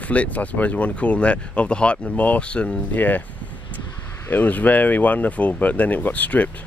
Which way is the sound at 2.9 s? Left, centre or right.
Left.